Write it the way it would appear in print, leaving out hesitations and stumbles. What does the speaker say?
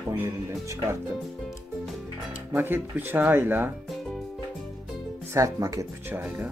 Yerinden çıkarttım. Maket bıçağıyla, sert maket bıçağıyla.